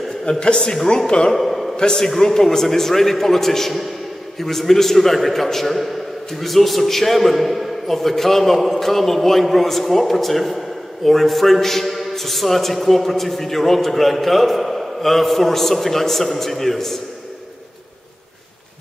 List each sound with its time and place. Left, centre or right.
0.2 s speech: left
1.3 s a sound: centre
1.8 s a man's voice: centre